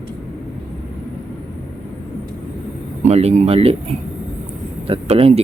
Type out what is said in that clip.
Maling mali. Dapat pala hindi.